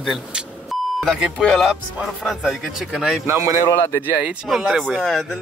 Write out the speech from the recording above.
Dacă îi pui ăla, smară Franța, adică ce, că n-ai... N-am mânerul ăla de G aici? Nu-mi trebuie. Aia,